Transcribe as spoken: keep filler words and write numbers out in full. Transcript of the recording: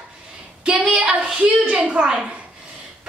Give me a huge incline.